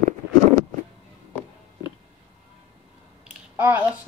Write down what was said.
Alright, let's